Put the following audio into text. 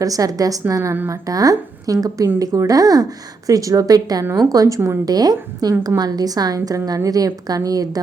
సర్దేస్తున్నాను అనమాట. ఇంకా పిండి కూడా ఫ్రిడ్జ్లో పెట్టాను కొంచెం ఉంటే, ఇంకా మళ్ళీ సాయంత్రం కానీ రేపు కానీ వేద్దాం.